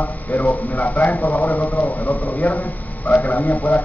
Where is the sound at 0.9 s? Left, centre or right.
Left.